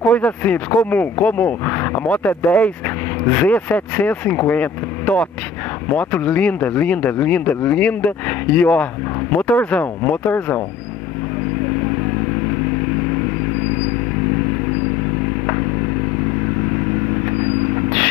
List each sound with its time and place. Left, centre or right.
0.0 s speech: centre
5.9 s speech: centre